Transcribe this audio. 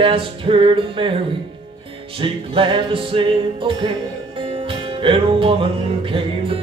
Asked her to marry, she gladly said okay. And a woman came to